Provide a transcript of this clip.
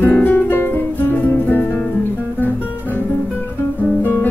(no speech)